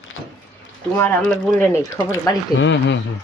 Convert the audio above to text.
তোমার আমার বললে নেই খবর বাড়িতে। হুম হুম হুম।